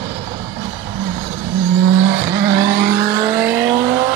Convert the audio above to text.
(no speech)